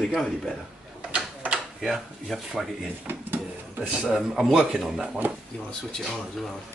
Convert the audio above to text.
They go any better? Yeah, you have to plug it in. Yeah. I'm working on that one. You want to switch it on as well?